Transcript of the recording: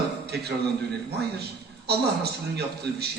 Tekrardan dönelim. Hayır. Allah Resulü'nün yaptığı bir şey.